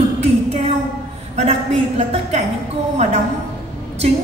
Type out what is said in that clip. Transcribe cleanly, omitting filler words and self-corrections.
Cực kỳ cao. Và đặc biệt là tất cả những cô mà đóng chính.